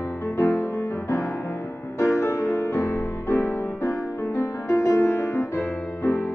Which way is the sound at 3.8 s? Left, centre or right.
Left.